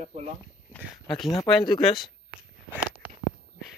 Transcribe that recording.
Lagi ngapain tuh, guys?